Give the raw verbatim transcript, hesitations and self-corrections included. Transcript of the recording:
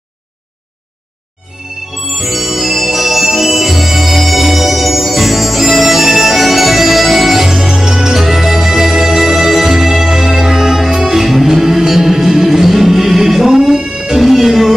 君の。